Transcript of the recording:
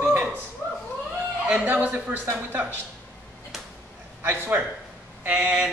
Hands. And that was the first time we touched. I swear. And